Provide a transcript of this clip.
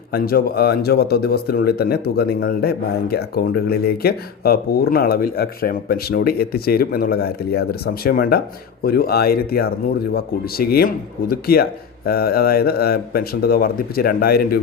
അഞ്ചോ പത്തോ ദിവസത്തിനുള്ളിൽ തന്നെ തുക നിങ്ങളുടെ ബാങ്ക് അക്കൗണ്ടുകളിലേക്ക് പൂർണ്ണ അളവിൽ ക്ഷേമ പെൻഷനോട് എത്തിച്ചേരും എന്നുള്ള കാര്യത്തിൽ യാതൊരു സംശയവും വേണ്ട. ഒരു 1600 രൂപ കുടിശ്ശികയും പുതുക്കിയ, അതായത് പെൻഷൻ തുക വർദ്ധിപ്പിച്ച് 2000 രൂപ.